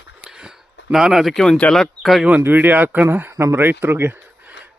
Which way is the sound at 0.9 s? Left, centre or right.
Centre.